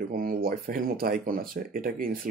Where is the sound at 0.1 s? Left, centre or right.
Right.